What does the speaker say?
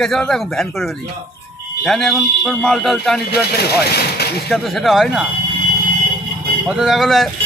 চালাতে এখন ভ্যান করে ফেলি। ভ্যানে এখন তোর মাল টাল টানি দু একটা হয়, রিক্সা তো সেটা হয় না। অত দেখা গেলো।